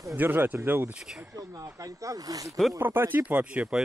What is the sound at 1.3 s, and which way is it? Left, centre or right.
Speech, right.